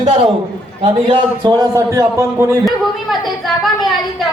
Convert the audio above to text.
आहोत आणि या सोहळ्यासाठी आपण कोणी भूमीमध्ये जागा मिळाली. त्या.